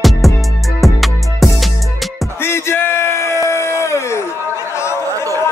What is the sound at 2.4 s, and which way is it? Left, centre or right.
Bellow, left.